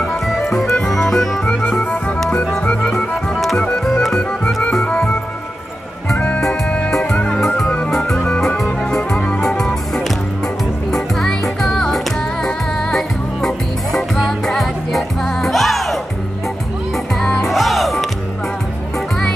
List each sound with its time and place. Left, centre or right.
0.0 s music: centre
1.8 s music: centre
2.8 s music: centre
6.1 s music: left
6.9 s music: centre
17.2 s music: centre
17.5 s music: centre